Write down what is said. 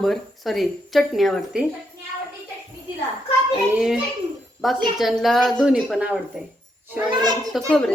Sorry, चटणी आवडते आणि बाकीच्यांना दोन्ही पण आवडते. शिवानीला फक्त खोबरे.